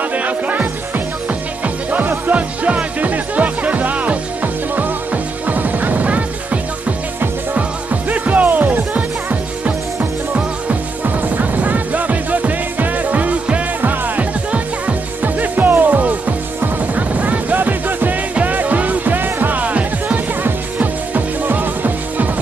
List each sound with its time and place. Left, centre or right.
0.1 s music: right
11.3 s music: right